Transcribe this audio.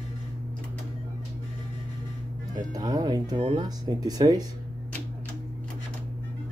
Ahí está, 20 bolas, 26.